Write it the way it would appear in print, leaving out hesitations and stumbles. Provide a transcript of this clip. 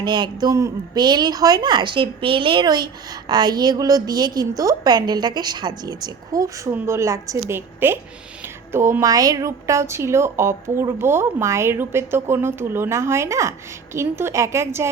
একদম বেল হয় না, সেই বেলের ওই ইয়েগুলো দিয়ে কিন্তু প্যান্ডেলটাকে সাজিয়েছে। খুব সুন্দর লাগছে দেখতে। তো মায়ের রূপটাও ছিল অপূর্ব। মায়ের রূপের তো কোনো তুলনা হয় না, কিন্তু এক এক জায়গায়।